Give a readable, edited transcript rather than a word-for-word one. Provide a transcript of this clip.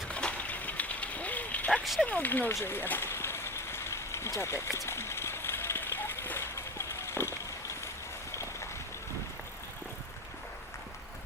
Tak się nudno żyje. Dziadek chciał.